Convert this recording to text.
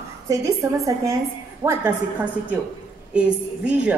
So these 7 seconds, what does it constitute? Is visual.